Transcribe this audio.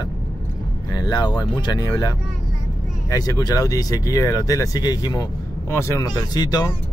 En el lago hay mucha niebla. Ahí se escucha el auto y dice que iba al hotel, así que dijimos, vamos a hacer un hotelcito.